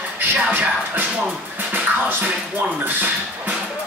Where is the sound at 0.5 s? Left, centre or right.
Right.